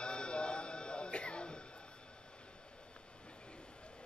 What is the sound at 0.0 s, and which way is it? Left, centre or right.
Music, left.